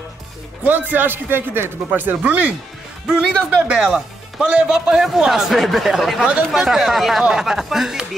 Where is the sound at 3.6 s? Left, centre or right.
Centre.